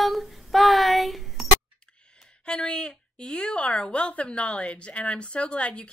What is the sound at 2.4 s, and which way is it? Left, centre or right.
A woman's voice, centre.